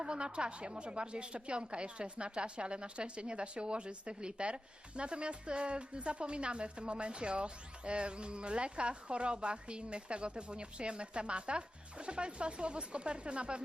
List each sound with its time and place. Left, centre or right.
0.0 s a woman's voice: right